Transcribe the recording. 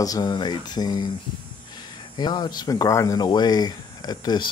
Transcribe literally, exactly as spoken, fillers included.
eighteen. You know, I've just been grinding away at this.